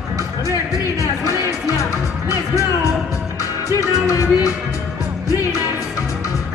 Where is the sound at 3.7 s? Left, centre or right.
Left.